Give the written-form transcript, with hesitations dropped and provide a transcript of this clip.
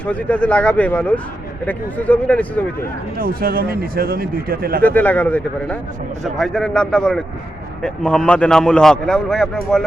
সবজিটা যে লাগাবে মানুষ, এটা কি উঁচু জমি না নিচু জমিতে? এটা উঁচা জমি, নিচা জমি দুইটাতে। দুটাতে লাগানো যেতে পারে না? আচ্ছা, ভাইজানের নামটা বলেন একটু। মোহাম্মদ এনামুল হক। এনামুল ভাই, আপনার মোবাইল।